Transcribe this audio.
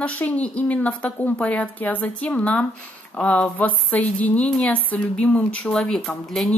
Отношений именно в таком порядке, а затем на воссоединение с любимым человеком. Для